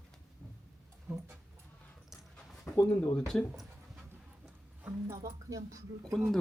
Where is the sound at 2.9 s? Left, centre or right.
Left.